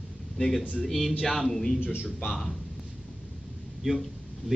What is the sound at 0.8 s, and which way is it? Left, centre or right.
Speech, centre.